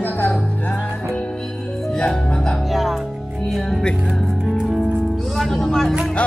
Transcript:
Ya, mantap. Ya. Wih. Duluan mau makan.